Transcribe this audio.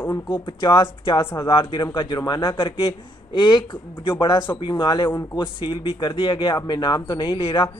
उनको 50-50 हज़ार दिरहम का जुर्माना करके एक जो बड़ा शॉपिंग मॉल है उनको सील भी कर दिया गया। अब मैं नाम तो नहीं ले रहा।